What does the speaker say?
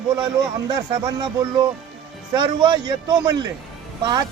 बोलायलो, आमदार साहेबांना बोललो, सर्व येतो म्हणले. पाहत.